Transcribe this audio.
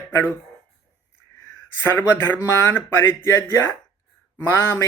చెప్తాడు? సర్వధర్మాన్ పరిత్యజ్య.